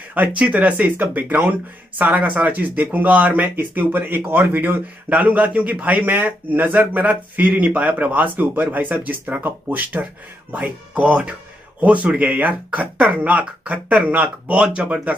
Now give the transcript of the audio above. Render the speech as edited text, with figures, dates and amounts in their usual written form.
अच्छी तरह से इसका बैकग्राउंड सारा का सारा चीज देखूंगा और मैं इसके ऊपर एक और वीडियो डालूंगा, क्योंकि भाई मैं नजर मेरा फिर ही नहीं पाया प्रभास के ऊपर। भाई साहब जिस तरह का पोस्टर, भाई गॉड होश उड़ गए यार, खतरनाक खतरनाक, बहुत जबरदस्त।